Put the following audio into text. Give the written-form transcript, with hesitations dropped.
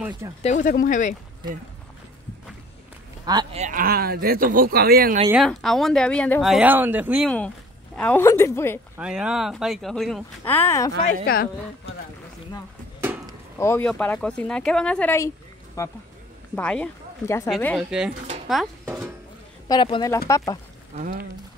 ¿Te gusta cómo se ve? Sí. De estos pocos habían allá. ¿A dónde habían de esos? Allá donde fuimos. ¿A dónde fue? Allá, Faica fuimos. Ah, Faica. Esto es para cocinar. Obvio, para cocinar. ¿Qué van a hacer ahí? Papa. Vaya, ya sabes. ¿Esto qué? ¿Ah? Para poner las papas. Ah.